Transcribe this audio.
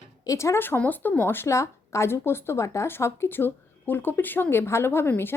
এছাড়া সমস্ত মশলা, কাজু পোস্ত বাটা সব কিছু ফুলকপির সঙ্গে ভালোভাবে মেশাতে।